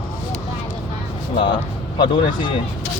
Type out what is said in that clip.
เหรอ ขอดูหน่อยสิ